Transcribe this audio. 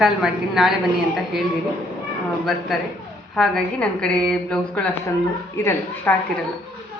ಕಾಲ್ ಮಾಡ್ತೀನಿ, ನಾಳೆ ಬನ್ನಿ ಅಂತ ಹೇಳಿದ್ದೀನಿ, ಬರ್ತಾರೆ. ಹಾಗಾಗಿ ನನ್ನ ಕಡೆ ಬ್ಲೌಸ್ಗಳು ಅಷ್ಟೊಂದು ಇರಲ್ಲ, ಸ್ಟಾಕ್ ಇರಲ್ಲ.